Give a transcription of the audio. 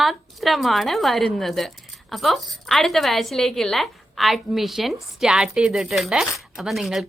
മാത്രമാണ് വരുന്നത്. അപ്പോൾ അടുത്ത ബാച്ചിലേക്കുള്ള അഡ്മിഷൻ സ്റ്റാർട്ട് ചെയ്തിട്ടുണ്ട്. അപ്പോൾ നിങ്ങൾക്ക്